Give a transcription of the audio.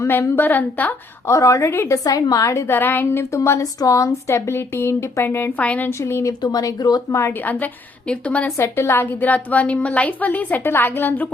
Member ಅಂತ ಅವ್ರು already decide ಮಾಡಿದ್ದಾರೆ. ಅಂಡ್ ನೀವು ತುಂಬಾನೇ strong, stability, independent, financially ನೀವು ತುಂಬಾನೇ ಗ್ರೋತ್ ಮಾಡಿ, ಅಂದ್ರೆ ನೀವು ತುಂಬಾನೇ ಸೆಟಲ್ ಆಗಿದ್ದೀರಾ, ಅಥವಾ ನಿಮ್ಮ ಲೈಫಲ್ಲಿ ಸೆಟಲ್ ಆಗಿಲ್ಲ ಅಂದ್ರೂ.